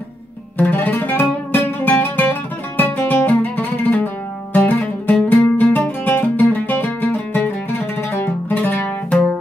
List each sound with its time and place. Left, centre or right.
0.6 s music: left